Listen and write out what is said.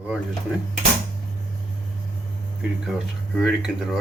On చేసుకుని ఇది కాస్త వేడెక్కిన తర్వాత.